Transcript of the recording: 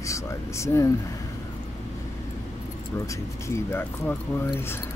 Slide this in, rotate the key back clockwise.